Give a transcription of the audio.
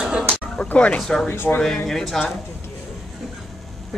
Recording. Start recording anytime.